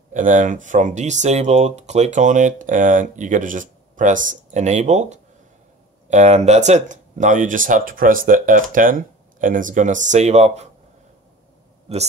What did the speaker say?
And then from disabled, click on it, and you got to just press enabled, and that's it. Now you just have to press the F10 and it's gonna save up the